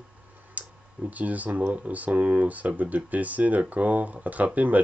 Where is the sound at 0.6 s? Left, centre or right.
Right.